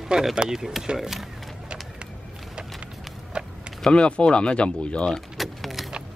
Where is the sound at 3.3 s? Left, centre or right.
Right.